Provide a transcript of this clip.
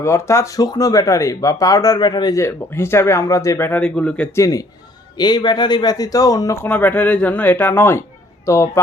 অর্থাৎ শুকনো ব্যাটারি বা পাউডার ব্যাটারি যে হিসাবে আমরা যে ব্যাটারিগুলোকে চিনি, এই ব্যাটারি ব্যতীত অন্য কোনো ব্যাটারির জন্য এটা নয়। তো।